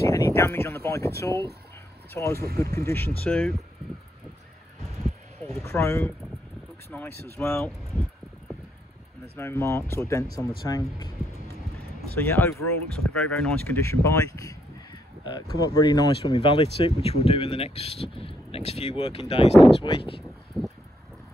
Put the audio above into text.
Any damage on the bike at all. The tyres look good condition too. All the chrome looks nice as well. And there's no marks or dents on the tank. So yeah, overall looks like a very, very nice condition bike. Come up really nice when we valet it, which we'll do in the next few working days next week.